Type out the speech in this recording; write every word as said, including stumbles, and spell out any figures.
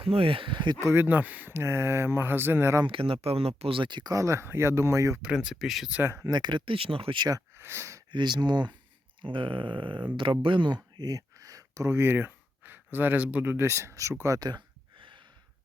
Ну і відповідно е, магазини, рамки, напевно, позатікали. Я думаю, в принципі, що це не критично, хоча візьму е, драбину і провірю. Зараз буду десь шукати.